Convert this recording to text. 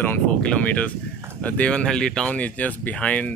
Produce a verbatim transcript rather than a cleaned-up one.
Around four kilometers. Uh, Devanahalli town is just behind.